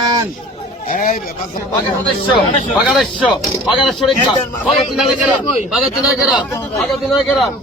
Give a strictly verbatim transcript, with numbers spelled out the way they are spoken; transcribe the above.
বাঘা সাতাইশশো, বাঘা আড়াইশো, বাঘা আড়াইশো টাকা, বাঘা তিন হাজার, বাঘা তিন হাজার, বাঘা তিন হাজার।